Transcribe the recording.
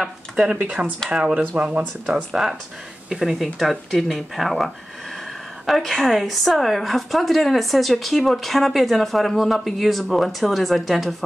Then it becomes powered as well once it does that, if anything did need power. Okay, so I've plugged it in and it says your keyboard cannot be identified and will not be usable until it is identified.